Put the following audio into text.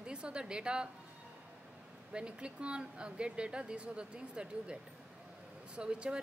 These are the data. When you click on get data, these are the things that you get. So whichever